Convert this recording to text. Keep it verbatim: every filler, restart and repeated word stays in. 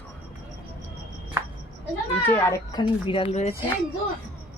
এই যে আরেকখানি বিড়াল রয়েছে।